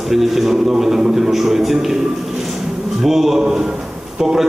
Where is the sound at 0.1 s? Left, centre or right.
Centre.